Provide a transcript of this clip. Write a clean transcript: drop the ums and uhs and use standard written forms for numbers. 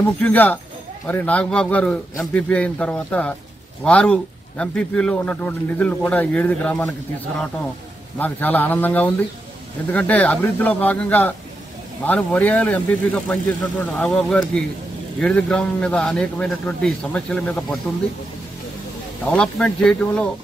ముఖ్యంగా మరి నాగబాబు గారు ఎంపీపీ అయిన తర్వాత వారు ఎంపీపీలో ఉన్నటువంటి నిధులను కూడా ఏడిది గ్రామానికి తీసుకురావటం నాకు చాలా ఆనందంగా ఉంది. ఎందుకంటే అభివృద్ధిలో భాగంగా 4 పర్యాయాలు ఎంపీపీగా పనిచేసినటువంటి నాగబాబు గారికి ఏడిది గ్రామం మీద అనేకమైనటువంటి సమస్యల మీద పట్టుంది. డెవలప్మెంట్ చేయటంలో